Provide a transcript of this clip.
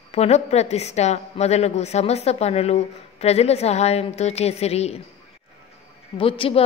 పునఃప్రతిష్ఠ మొదలగు సమస్త పనులు ప్రజల సహాయంతో చేసిరి. బుచ్చిబాబు.